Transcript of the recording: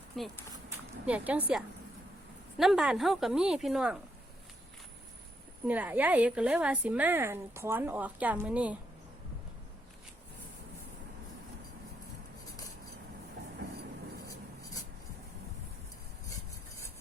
นี่ เนี่ยจั่งซี้ นำบ้านเฮาก็มีพี่น้อง นี่ล่ะ ยายเอ๋ก็เลยว่าสิมาถอนออกจ้ามื้อนี้